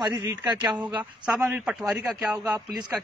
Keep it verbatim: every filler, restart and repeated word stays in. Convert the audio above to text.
हमारी रीट का क्या होगा साहब, हमारी पटवारी का क्या होगा, पुलिस का।